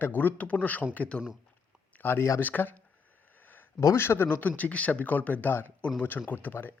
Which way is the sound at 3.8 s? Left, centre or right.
Left.